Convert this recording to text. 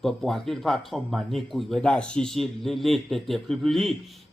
ပပှၤသ့ၣ်တဖၣ်ထီၣ်မၤန့ၢ်ကွံာ်ဝဲဒၣ်ရှဲရှဲလဲလဲတဲာ်တဲာ်ဖျုးဖျုးလံ.